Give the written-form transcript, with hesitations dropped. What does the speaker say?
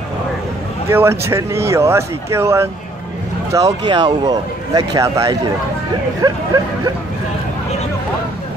叫阮前女友，还是叫阮查某囝有无？来徛台一下。